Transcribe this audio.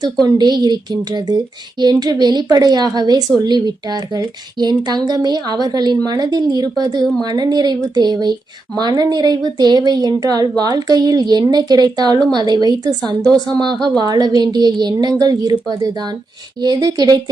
கொண்டே இருக்கின்றது என்று வெளிப்படையாகவே சொல்லிவிட்டார்கள். என் தங்கமே, அவர்களின் மனதில் இருப்பது மனநிறைவு தேவை. மனநிறைவு தேவை என்றால் வாழ்க்கையில் என்ன கிடைத்தாலும் அதை வைத்து சந்தோஷமாக வாழ வேண்டிய எண்ணங்கள் இருப்பதுதான். எது கிடைத்து.